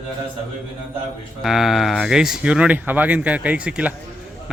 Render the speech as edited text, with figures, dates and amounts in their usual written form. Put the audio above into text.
Guys, ಇವ್ರು ನೋಡಿ, ಅವಾಗಿನ ಕೈಗೆ ಸಿಕ್ಕಿಲ್ಲ.